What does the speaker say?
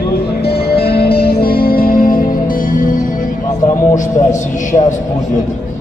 Потому что сейчас будет.